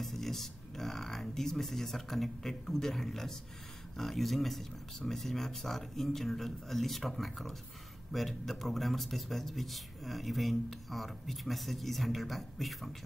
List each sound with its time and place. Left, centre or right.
0.0 s speech: centre